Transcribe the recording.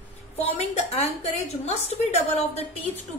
Forming the anchorage must be double of the teeth to